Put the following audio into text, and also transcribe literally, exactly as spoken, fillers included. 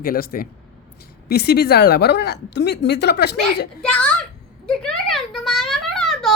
केलंस ते P C B जाळला, बरोबर आहे ना? तुम्ही मी तुला प्रश्न विचार त्या तिकडे गेलतो, माझ्याकडे होतो.